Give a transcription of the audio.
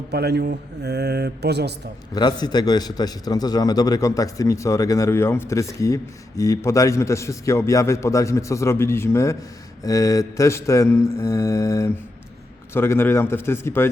Paleniu pozostał. W racji tego jeszcze tutaj się wtrącę, że mamy dobry kontakt z tymi, co regenerują wtryski i podaliśmy też wszystkie objawy, podaliśmy, co zrobiliśmy. Też ten, co regeneruje nam te wtryski, powiedział,